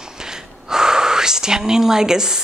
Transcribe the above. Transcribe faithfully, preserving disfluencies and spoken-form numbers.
Standing leg is